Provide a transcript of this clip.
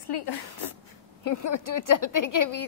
जो चलते के बीच।